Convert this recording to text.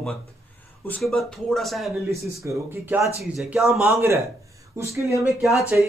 मत। उसके बाद थोड़ा सा एनालिसिस करो कि क्या चीज है, क्या मांग रहा है, उसके लिए हमें क्या चाहिए।